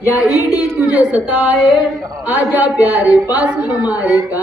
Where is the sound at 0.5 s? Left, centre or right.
Centre.